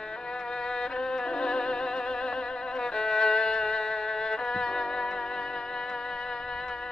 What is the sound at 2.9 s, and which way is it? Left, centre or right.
Music, centre.